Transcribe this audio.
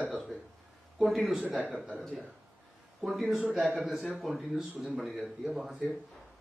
रहता है, उस पर कॉन्टिन्यूस अटैक करता रहता है। कॉन्टिन्यूस अटैक करने से कॉन्टिन्यूस सूजन बनी रहती है वहां से।